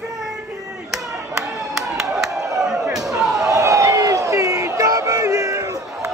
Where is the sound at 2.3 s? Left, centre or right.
Right.